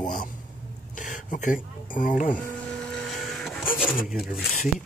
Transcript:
While. Okay, we're all done. We get a receipt.